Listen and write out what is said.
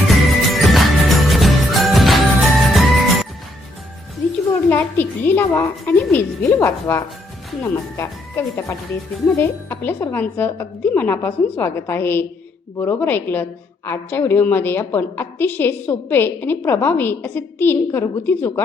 Switch बोर्डला टिकली लावा आणि वीज बिल वाचवा. नमस्कार, कविता पाटील रेसिपीजमध्ये आपल्या सर्वांचं अगदी मनापासून स्वागत आहे. बरोबर ऐकलं, आजच्या व्हिडिओमध्ये आपण अतिशय सोपे आणि प्रभावी असे तीन घरगुती जुगाड.